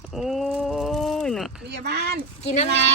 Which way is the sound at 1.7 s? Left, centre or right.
Right.